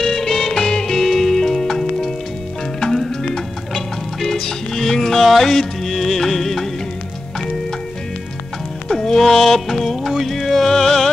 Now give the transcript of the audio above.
亲爱的，我不愿。